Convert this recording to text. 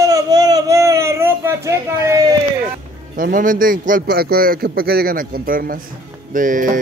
Boro, boro, la ropa, chécale. Normalmente, ¿en qué paca llegan a comprar más? De